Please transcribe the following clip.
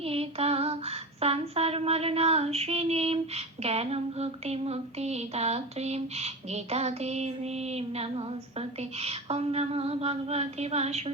গীতা সংসারমলনাশিনীं জ্ঞানং ভুক্তি মুক্তি দাত্রীं গীতা দেবীं নমস্তুতে। ওম নমো ভগবতে।